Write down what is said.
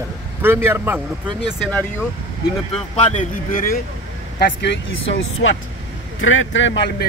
Premièrement, le premier scénario, ils ne peuvent pas les libérer parce qu'ils sont soit très très malmenés.